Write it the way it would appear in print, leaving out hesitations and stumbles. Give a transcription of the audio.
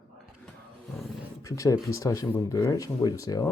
필체 비슷하신 분들 참고해 주세요.